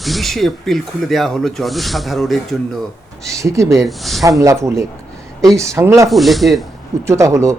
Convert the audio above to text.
30শে April খুলে দেওয়া হলো জনসাধারণের জন্য সিকিমের সাংলাফু লেক। এই সাংলাফু লেকের উচ্চতা হলো